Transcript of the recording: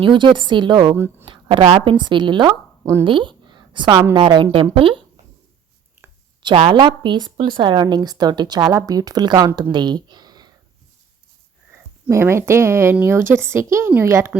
న్యూజెర్సీలో రాబిన్స్విల్లో ఉంది స్వామినారాయణ టెంపుల్. చాలా peaceful surroundings తోటి చాలా బ్యూటిఫుల్గా ఉంటుంది. మేమైతే న్యూజెర్సీకి న్యూయార్క్.